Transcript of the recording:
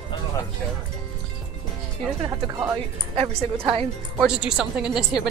I don't know how to describe it. You're just going to have to cut out every single time, or just do something in this here.